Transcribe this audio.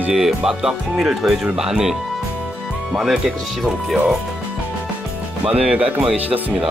이제 맛과 풍미를 더해줄 마늘 깨끗이 씻어볼게요. 마늘 깔끔하게 씻었습니다.